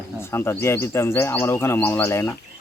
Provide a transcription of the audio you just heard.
শান্তা জিআইপিতে আমি যাই, আমার ওখানে মামলা নেয় না।